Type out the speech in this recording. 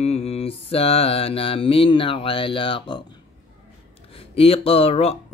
ইনসানা মিন আলাক। ইকরা।